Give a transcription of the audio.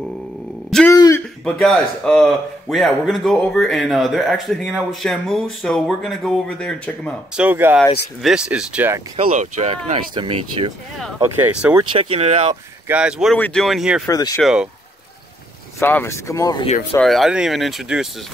G! But guys, we're gonna go over and they're actually hanging out with Shamu, so we're gonna go over there and check them out. So guys, this is Jack. Hello, Jack. Hi. Nice to meet you. Okay, so we're checking it out. Guys, what are we doing here for the show? Savas, come over here. I'm sorry, I didn't even introduce this.